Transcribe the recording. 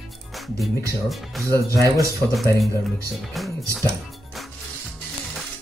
The mixer. These are the drivers for the Behringer mixer. Okay, it's done.